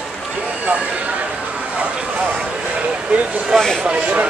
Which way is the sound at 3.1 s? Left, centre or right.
Right.